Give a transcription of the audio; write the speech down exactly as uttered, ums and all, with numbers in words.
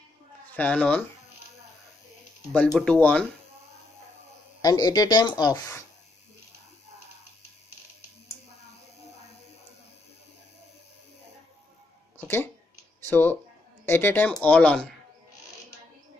Fan on, bulb two on, and at a time off. Okay, so at a time all on.